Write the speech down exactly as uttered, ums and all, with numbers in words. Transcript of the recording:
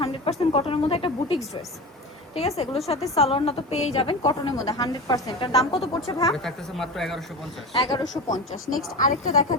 Hundred percent কটনের মধ্যে একটা বুটিক্স ড্রেস, ঠিক আছে? এগুলোর সাথে সালোয়ার তো পেয়েই যাবেন কটনের মধ্যে হান্ড্রেড পার্সেন্ট। এটার দাম কত পড়ছে ভাই? এটা থাকতেছে মাত্র এগারোশো পঞ্চাশ। এগারোশো পঞ্চাশ। নেক্সট আরেকটা দেখা।